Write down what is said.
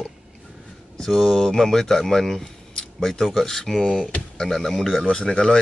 So Man, boleh tak Man bagi tahu kat semua anak-anak muda kat luar sana, kalau